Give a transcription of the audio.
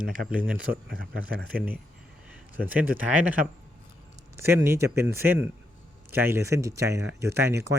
นะครับ หรือเงินสดนะครับ ลักษณะเส้นนี้ ส่วนเส้นสุดท้ายนะครับ เส้นนี้จะเป็นเส้นใจหรือเส้นจิตใจนะอยู่ใต้นิ้วก้อย